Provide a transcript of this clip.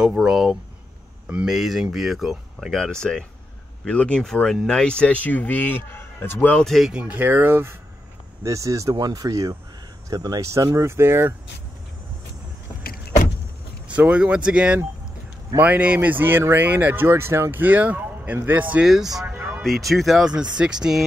Overall, amazing vehicle, I gotta say. If you're looking for a nice SUV that's well taken care of, this is the one for you. It's got the nice sunroof there. So once again, my name is Ian Raine at Georgetown Kia, and this is the 2016